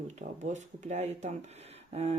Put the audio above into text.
або скупляє там.